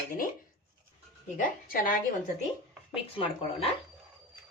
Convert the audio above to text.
ಇದ್ದೀನಿ. ಈಗ ಚೆನ್ನಾಗಿ ಒಂದ್ಸತಿ ಮಿಕ್ಸ್ ಮಾಡ್ಕೊಳ್ಳೋಣ.